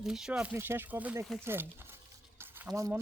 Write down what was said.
দৃশ্য আপনি শেষ কবে দেখেছেন? আমার মনে।